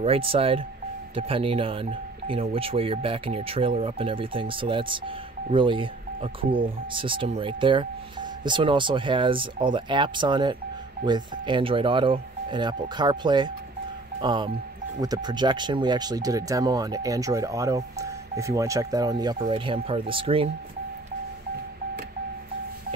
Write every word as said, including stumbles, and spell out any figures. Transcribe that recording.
Right side, depending on you know which way you're backing your trailer up and everything. So that's really a cool system right there. This one also has all the apps on it with Android Auto and Apple CarPlay. Um, with the projection, we actually did a demo on Android Auto. If you want to check that out on the upper right hand part of the screen.